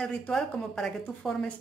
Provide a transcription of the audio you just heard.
El ritual como para que tú formes